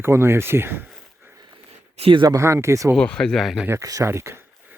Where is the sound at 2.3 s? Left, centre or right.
Right.